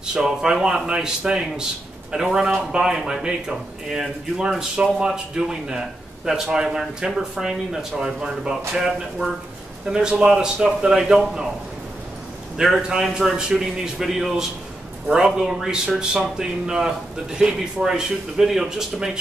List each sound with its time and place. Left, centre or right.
0.0 s speech: centre
12.5 s a man's voice: centre